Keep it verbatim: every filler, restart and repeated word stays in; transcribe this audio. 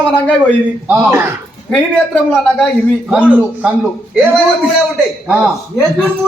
అనగా ఇగో ఇది. ఆ, త్రినేత్రములు అనగా ఇవి. కళ్ళు కళ్ళు. ఏమైనా మూడే ఉంటాయి. ఆ.